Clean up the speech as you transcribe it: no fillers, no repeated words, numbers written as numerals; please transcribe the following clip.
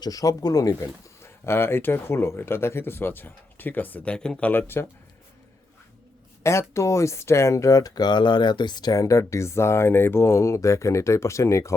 সবগুলো নেবেন। এটা খুলো, এটা দেখাইতেছো, আচ্ছা ঠিক আছে। দেখেন কালারটা, এত স্ট্যান্ডার্ড কালার, এত স্ট্যান্ডার্ড ডিজাইন, এবং দেখেন এটাই পাশে নেক।